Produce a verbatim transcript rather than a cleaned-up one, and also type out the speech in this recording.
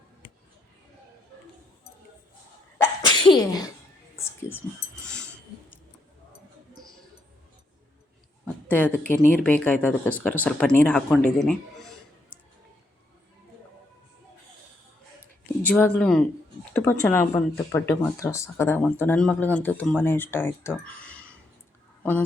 Excuse me. ಮತ್ತು ಅದಕ್ಕೆ ನೀರು ಬೇಕಾಯಿತು, ಅದಕ್ಕೋಸ್ಕರ ಸ್ವಲ್ಪ ನೀರು ಹಾಕ್ಕೊಂಡಿದ್ದೀನಿ. ನಿಜವಾಗ್ಲೂ ತುಂಬ ಚೆನ್ನಾಗಿ ಬಂತು ಪಡ್ಡು ಮಾತ್ರ, ಸಖತ್ತಾಗಿ ಬಂತು. ನನ್ನ ಮಗಳಿಗಂತೂ ತುಂಬಾ ಇಷ್ಟ ಆಯಿತು. ಒಂದೊಂದು.